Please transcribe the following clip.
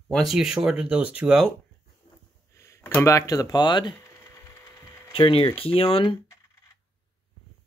Once you've shorted those two out, come back to the pod, turn your key on.